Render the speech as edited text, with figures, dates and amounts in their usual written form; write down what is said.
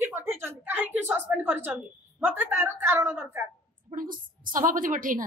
ପଠେଇଛନ୍ତି, କାହିଁକି ସସ୍ପେଣ୍ଡ କରିଛନ୍ତି, ମତେ ତାର କାରଣ ଦରକାର। ଆପଣଙ୍କୁ ସଭାପତି ପଠେଇ।